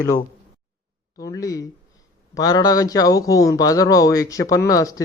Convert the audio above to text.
Kilo. तोंडली 12 डागांची आवक होऊन बाजारभाव 150 ते.